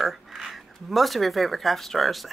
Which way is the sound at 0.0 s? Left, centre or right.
Centre.